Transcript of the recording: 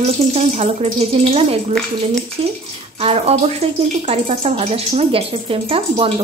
কিন্তু আমি ভালো করে ভেজে নিলাম, এগুলো তুলে নিচ্ছি। আর অবশ্যই কিন্তু কারি পাতা ভাজার সময় গ্যাসের ফ্লেমটা বন্ধ।